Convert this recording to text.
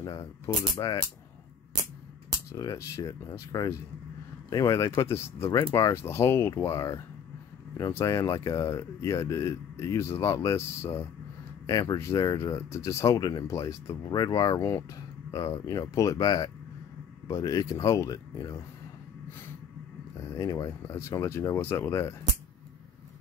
And pulls it back. So that shit, man, that's crazy. Anyway, they put this, the red wire is the hold wire. You know what I'm saying? Like, yeah, it uses a lot less amperage there to just hold it in place. The red wire won't, you know, pull it back, but it can hold it, you know. Anyway, I just gonna let you know what's up with that.